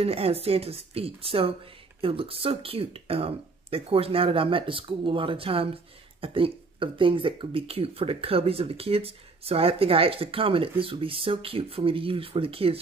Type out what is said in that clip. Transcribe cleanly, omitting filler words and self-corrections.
Then it has Santa's feet, so it looks so cute. Of course, now that I'm at the school, a lot of times I think of things that could be cute for the cubbies of the kids. So I think I actually commented this would be so cute for me to use for the kids.